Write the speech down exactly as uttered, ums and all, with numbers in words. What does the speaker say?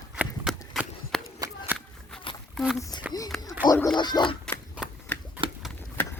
Arkadaşlar.